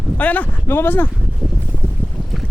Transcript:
Ayan na, lumabas na.